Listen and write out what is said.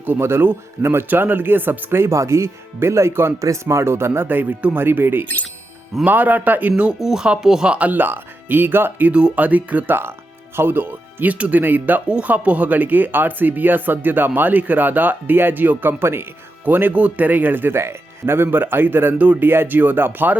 ಮೊದಲು ನಮ್ಮ ಚಾನಲ್ಗೆ ಸಬ್ಸ್ಕ್ರೈಬ್ ಆಗಿ bell icon press ಮಾಡೋದನ್ನ ದಯವಿಟ್ಟು ಮರಿಬೇಡಿ. ಮಾರಾಟ ಇನ್ನು ಊಹಾಪೋಹ ಅಲ್ಲ, ಈಗ ಇದು ಅಧಿಕೃತ. ಹೌದು, ಇಷ್ಟು ದಿನ ಇದ್ದ ಊಹಾಪೋಹಗಳಿಗೆ ಆರ್ಸಿಬಿಯ ಸದ್ಯದ ಮಾಲೀಕರಾದ ಡಿಯಾಜಿಯೋ ಕಂಪನಿ ಕೊನೆಗೂ ತೆರೆ ಎಳೆದಿದೆ. ನವೆಂಬರ್ 5ರಂದು ಡಿಯಾಜಿಯೋದ ಭಾರತ.